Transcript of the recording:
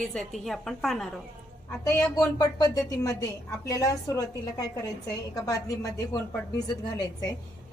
जाते हे आपण पाहणार आहोत. आता या गोंदपाट पद्धतीमध्ये आपल्याला सुरुवातीला काय करायचं आहे, एका बादलीमध्ये गोंदपाट भिजत घालायचं आहे.